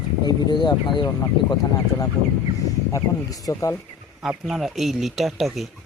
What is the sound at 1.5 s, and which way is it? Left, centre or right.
Speech, left.